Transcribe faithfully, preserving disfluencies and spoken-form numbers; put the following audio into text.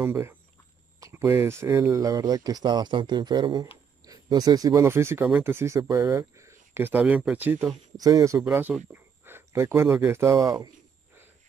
Hombre, pues él la verdad que está bastante enfermo. No sé si, bueno, físicamente sí se puede ver que está bien pechito. Enseña su brazo. Recuerdo que estaba.